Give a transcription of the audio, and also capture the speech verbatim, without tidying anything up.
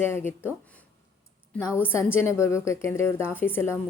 ಆಗಿತ್ತು. ನಾವು ಸಂಜೆನೇ ಬರಬೇಕು, ಯಾಕೆಂದರೆ ಇವ್ರದ್ದು ಆಫೀಸೆಲ್ಲ.